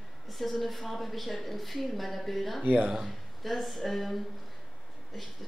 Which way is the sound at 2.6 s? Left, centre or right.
Right.